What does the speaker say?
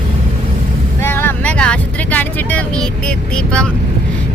ഞങ്ങൾ അമ്മയൊക്കെ ആശുപത്രി കാണിച്ചിട്ട് വീട്ടിൽ എത്തി. ഇപ്പം.